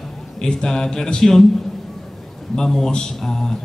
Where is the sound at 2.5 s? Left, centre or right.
Centre.